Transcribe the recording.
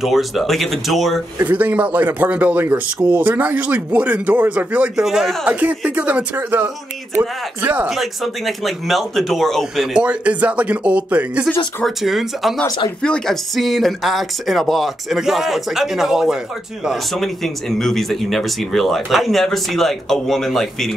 Doors though. Like if a door... If you're thinking about like an apartment building or schools, they're not usually wooden doors. I feel like they're like, I can't think of the material. Who needs an axe? Yeah. Like something that can like melt the door open. Or is that like an old thing? Is it just cartoons? I'm not sure. I feel like I've seen an axe in a box, in a glass box, like in a hallway. Cartoons. There's so many things in movies that you never see in real life. Like, I never see like a woman like feeding